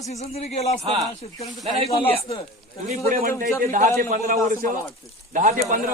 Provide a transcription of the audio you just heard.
Season जरी गेला असता ना, शेतकऱ्यांचं काही झालं नाही, ऐकून घ्या. असतं, तरी सुद्धा तुम्ही पुढे म्हणताय ते त्याचा विचार मी करायला नको 10 ते 15 वर्ष होता असं मला वाटतं. 10 ते 15.